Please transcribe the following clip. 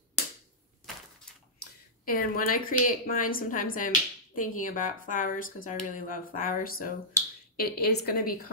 And when I create mine, sometimes I'm thinking about flowers because I really love flowers. So it is going to be